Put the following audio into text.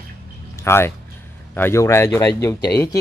Rồi vô đây vô chỉ chiếc.